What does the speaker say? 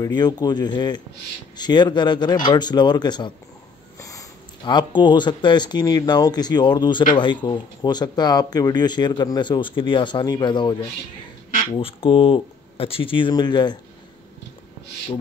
Video को जो है शेयर करा करें बर्ड्स लवर के साथ। आपको हो सकता है इसकी नीड ना हो, किसी और दूसरे भाई को हो सकता है आपके वीडियो शेयर करने से उसके लिए आसानी पैदा हो जाए, वो उसको अच्छी चीज़ मिल जाए। तो।